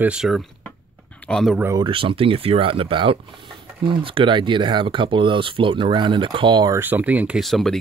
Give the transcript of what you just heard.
Or on the road or something if you're out and about. It's a good idea to have a couple of those floating around in a car or something in case somebody